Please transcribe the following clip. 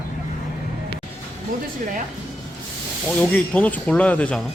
뭐 드실래요? 어, 여기 도너츠 골라야 되지 않아?